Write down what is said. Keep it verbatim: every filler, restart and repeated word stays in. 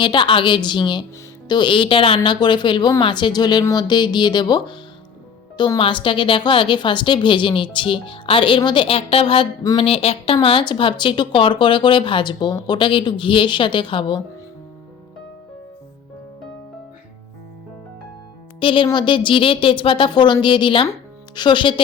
এটা আগের ঝিঙে। তো এইটা রান্না করে ফেলবো, মাছের ঝোলের মধ্যেই দিয়ে দেবো। তো মাছটাকে দেখো আগে ফার্স্টে ভেজে নিচ্ছি। আর এর মধ্যে একটা ভাত মানে একটা মাছ ভাবছি একটু কড়কড়ে করে ভাজবো, ওটাকে একটু ঘিয়ের সাথে খাবো। তেলের মধ্যে জিরে তেজপাতা ফোড়ন দিয়ে দিলাম, সর্ষের।